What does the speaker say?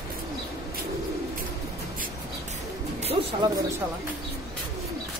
তোর শালার ঘরে শালা।